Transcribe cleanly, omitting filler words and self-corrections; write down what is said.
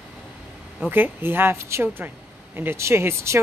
Okay, he have children, and his children.